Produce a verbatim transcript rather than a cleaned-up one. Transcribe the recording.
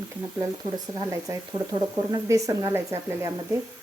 आणखीन आपल्याला थोडंसं घालायचं आहे, थोडं थोडं करूनच बेसन घालायचं आहे आपल्याला यामध्ये.